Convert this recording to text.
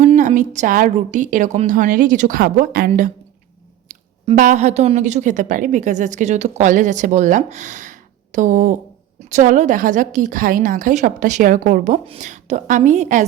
আমি চা, রুটি এরকম ধরনেরই কিছু খাবো অ্যান্ড বা হয়তো অন্য কিছু খেতে পারি, because আজকে যেহেতু কলেজ আছে বললাম। তো চলো দেখা যাক কী খাই না খাই, সবটা শেয়ার করব। তো আমি অ্যাজ